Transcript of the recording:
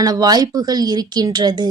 வாய்ப்புகள் இருக்கின்றது.